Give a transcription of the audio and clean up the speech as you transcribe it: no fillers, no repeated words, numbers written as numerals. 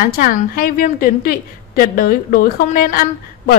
Tràng hay viêm tuyến tụy tuyệt đối đối không nên ăn. Bởi.